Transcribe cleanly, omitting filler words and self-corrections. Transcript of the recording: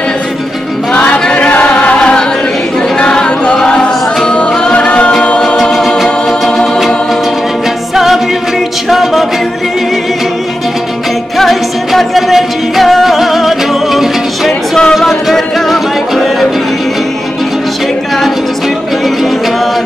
მაგრამ გასავივლი ჩამოვივლი ეკა ისე დაგლეჯიანო შენ ცოლად ვერ გამაიკვები შენ კარგი.